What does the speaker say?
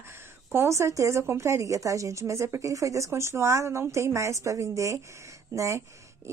Com certeza eu compraria, tá, gente? Mas é porque ele foi descontinuado, não tem mais pra vender, né?